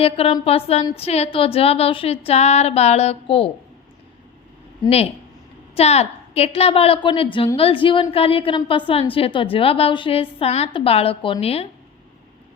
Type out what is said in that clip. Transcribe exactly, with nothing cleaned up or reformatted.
કાર્યક્રમ પસંદ છે? તો જવાબ આવશે ચાર બાળકો ને. ચાર, કેટલા બાળકોને જંગલ જીવન કાર્યક્રમ પસંદ છે? તો જવાબ આવશે સાત બાળકોને.